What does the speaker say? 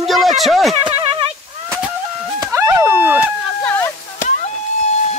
Che.